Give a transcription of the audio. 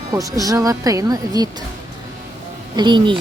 Також желатин від лінії.